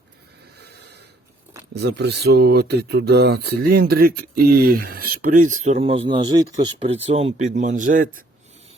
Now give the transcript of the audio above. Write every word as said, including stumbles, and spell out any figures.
Запресовувати туди циліндрик і шприц, тормозна жидкость шприцом під манжет.